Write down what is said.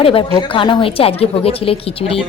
এবার ভোগ খাওয়ানো হয়েছে। আজকে ভোগে ছিল খিচুড়ি,